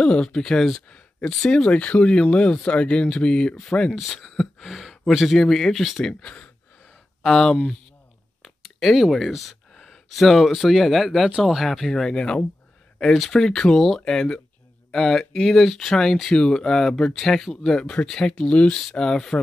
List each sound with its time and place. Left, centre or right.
0.0 s speech: centre
1.5 s speech: left
3.9 s speech: centre
5.4 s speech: centre
5.8 s speech: centre
6.2 s speech: left
8.8 s speech: centre